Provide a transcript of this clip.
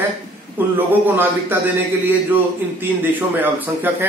उन लोगों को नागरिकता देने के लिए जो इन तीन देशों में अल्पसंख्यक हैं।